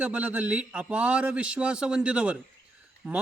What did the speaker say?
ಬಲದಲ್ಲಿ ಅಪಾರ ವಿಶ್ವಾಸ ಹೊಂದಿದವರು.